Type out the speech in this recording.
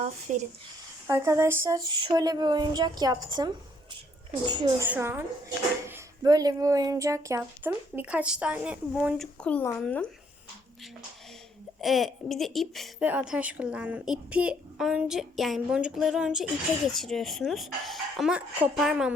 Aferin. Arkadaşlar, şöyle bir oyuncak yaptım. Uçuyor şu an. Böyle bir oyuncak yaptım. Birkaç tane boncuk kullandım. Bir de ip ve ateş kullandım. İpi önce, yani boncukları önce ipe geçiriyorsunuz. Ama koparmama.